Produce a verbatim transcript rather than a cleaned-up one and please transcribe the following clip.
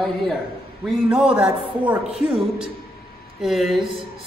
Right here. We know that four cubed is